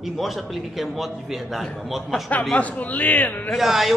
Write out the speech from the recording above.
E mostra pra ele o que é moto de verdade, uma moto masculina. Masculino, né? E aí